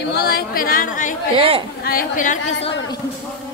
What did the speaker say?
Ni modo a esperar, a esperar, a esperar que sobre.